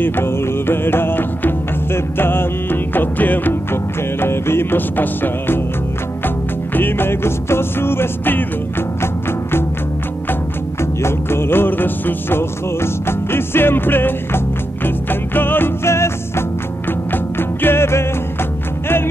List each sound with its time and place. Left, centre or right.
0.0 s music: left
10.8 s music: left